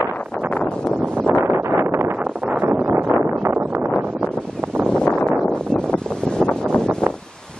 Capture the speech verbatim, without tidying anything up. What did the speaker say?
(no speech)